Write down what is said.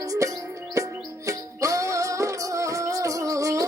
ও।